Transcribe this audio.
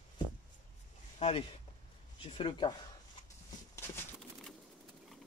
Allez, j'ai fait le cas.